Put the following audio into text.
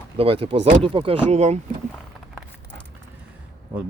Давайте позаду покажу вам. От.